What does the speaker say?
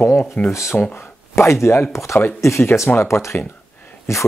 Pompes ne sont pas idéales pour travailler efficacement la poitrine. Il faut